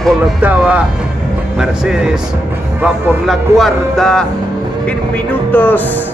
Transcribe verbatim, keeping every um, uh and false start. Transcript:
Por la octava, Mercedes va por la cuarta. En minutos.